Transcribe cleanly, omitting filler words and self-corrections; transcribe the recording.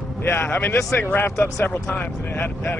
Yeah, I mean, this thing wrapped up several times and it had